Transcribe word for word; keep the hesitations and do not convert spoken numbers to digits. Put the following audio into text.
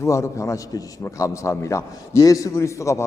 하루하루 변화시켜 주심을 감사합니다. 예수 그리스도가 바로.